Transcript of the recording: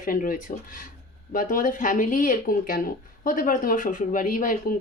Friend রয়েছো, বা তোমাদের ফ্যামিলি এরকম কেন? হতে পারে তোমার শ্বশুরবাড়ি বা এরকম।